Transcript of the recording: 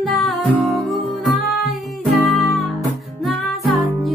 Дорогу найдя, назад не.